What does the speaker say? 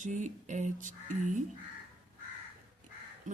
GHE.